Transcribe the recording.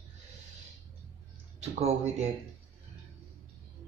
to go with it.